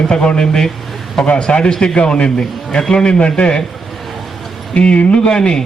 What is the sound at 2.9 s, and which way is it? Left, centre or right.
Speech, left.